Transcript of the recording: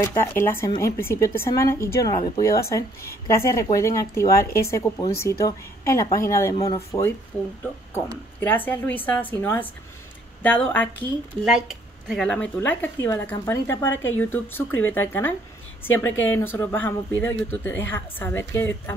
En principio de semana y yo no lo había podido hacer. Gracias, recuerden activar ese cuponcito en la página de monofoil.com. Gracias, Luisa. Si no has dado aquí like, regálame tu like, activa la campanita para que YouTube, suscríbete al canal. Siempre que nosotros bajamos video, YouTube te deja saber que